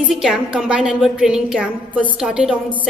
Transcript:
Camp, Combined Annual Training Camp, was started on